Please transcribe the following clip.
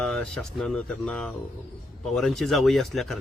शासनानं त्यांना पवारांची जावई असल्या.